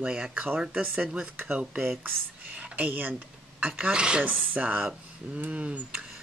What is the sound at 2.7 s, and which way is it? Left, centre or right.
Speech, right.